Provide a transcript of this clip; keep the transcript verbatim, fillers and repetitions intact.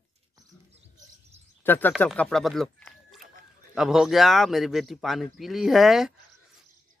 चल चल चल कपड़ा बदलो। अब हो गया, मेरी बेटी पानी पी ली है।